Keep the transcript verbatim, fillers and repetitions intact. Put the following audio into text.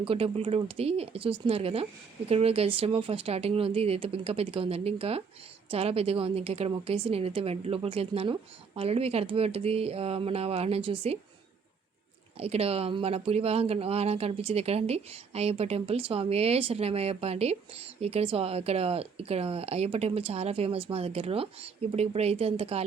ఇంకో టెంపుల్ కూడా ఉంటుంది, చూస్తున్నారు కదా. ఇక్కడ కూడా గజస్తంభం ఫస్ట్ స్టార్టింగ్లో ఉంది. ఇదైతే ఇంకా పెద్దగా ఉందండి, ఇంకా చాలా పెద్దగా ఉంది. ఇంకా ఇక్కడ మొక్కేసి నేనైతే వెంట లోపలికి వెళ్తున్నాను. ఆల్రెడీ మీకు అర్థమై ఉంటుంది మన వాహనం చూసి. ఇక్కడ మన పులి వాహనం వాహనం కనిపించేది ఎక్కడండి, అయ్యప్ప టెంపుల్. స్వామి శరణమయ్యప్ప అండి. ఇక్కడ స్వా ఇక్కడ ఇక్కడ అయ్యప్ప టెంపుల్ చాలా ఫేమస్ మా దగ్గరలో. ఇప్పుడు ఇప్పుడైతే అంత ఖాళీ.